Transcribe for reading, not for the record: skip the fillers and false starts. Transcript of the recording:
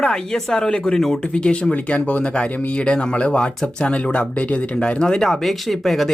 ISROയിലേക്ക് ഒരു നോട്ടിഫിക്കേഷൻ വിളിക്കാൻ പോകുന്ന കാര്യം ഈയിടെ നമ്മൾ വാട്സപ്പ് ചാനലിലൂടെ അപ്ഡേറ്റ് ചെയ്തിട്ടുണ്ടായിരുന്നു. അതിന്റെ അപേക്ഷ ഇപ്പോൾ ഏകദേശം